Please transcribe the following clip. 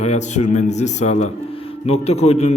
hayat sürmenizi sağlar. Nokta koyduğum.